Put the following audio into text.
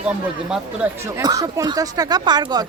কম বলছি, মাত্র 100 150 টাকা পার গজ।